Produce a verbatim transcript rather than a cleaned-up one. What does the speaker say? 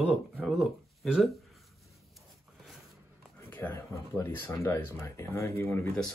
Look, have a look. Is it? Okay, well, bloody Sundays, mate. You know, you want to be the